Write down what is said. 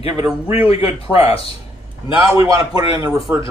Give it a really good press. Now we want to put it in the refrigerator.